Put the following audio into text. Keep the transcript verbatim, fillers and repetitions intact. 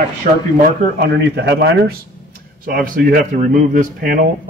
Sharpie marker underneath the headliners. So obviously you have to remove this panel.